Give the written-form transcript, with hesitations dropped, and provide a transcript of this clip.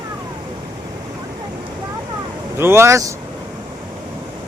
Dhruvansh.